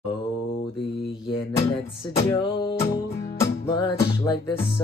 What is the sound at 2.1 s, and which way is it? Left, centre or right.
Music, centre.